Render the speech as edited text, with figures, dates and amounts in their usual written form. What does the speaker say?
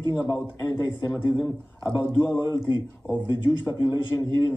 About anti-Semitism, about dual loyalty of the Jewish population here in